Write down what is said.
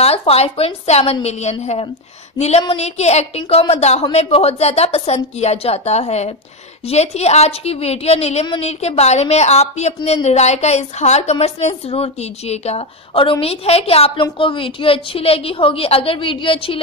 5.7 million है। नीलम मुनीर की acting को मदाहों में बहुत ज़्यादा पसंद किया जाता है। ये थी आज की वीडियो नीलम मुनीर के बारे में। आप भी अपने राय का इजहार कमेंट्स में ज़रूर कीजिएगा और उम्मीद है कि आप लोगों को वीडियो अच्छी लगी होगी। अगर वीडियो अच्छी